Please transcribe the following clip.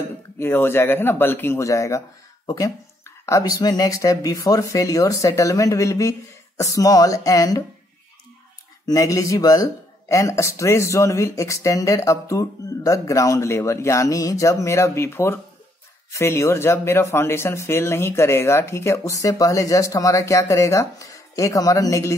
हो जाएगा, है ना, बल्किंग हो जाएगा। ओके, अब इसमें नेक्स्ट है before failure settlement will be small and negligible and stress zone will extended up to the ground level. यानी जब मेरा बिफोर फेलियर, जब मेरा फाउंडेशन फेल नहीं करेगा, ठीक है, उससे पहले जस्ट हमारा क्या करेगा, एक हमारा।